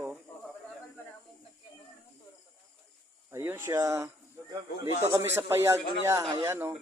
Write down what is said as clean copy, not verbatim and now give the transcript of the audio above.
Ayun siya. Dito kami sa payag niya. Ayan oh.